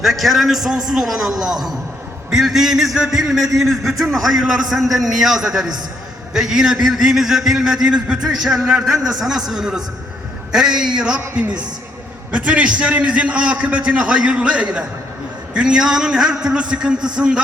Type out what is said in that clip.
Ve keremi sonsuz olan Allah'ım, bildiğimiz ve bilmediğimiz bütün hayırları senden niyaz ederiz. Ve yine bildiğimiz ve bilmediğimiz bütün şerlerden de sana sığınırız. Ey Rabbimiz, bütün işlerimizin akıbetini hayırlı eyle. Dünyanın her türlü sıkıntısından